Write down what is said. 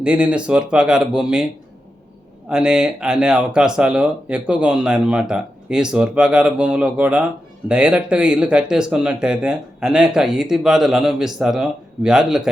దీనిని శూర్పాకార భూమి అనే అవకాశాలు ఎక్కువగా ఉన్నాయన్నమాట. ఈ శూర్పాకార భూమిలో కూడా డైరెక్ట్గా ఇల్లు కట్టేసుకున్నట్టయితే అనేక ఈతి బాధలు అనుభవిస్తారు, వ్యాధులు.